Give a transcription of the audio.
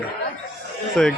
So.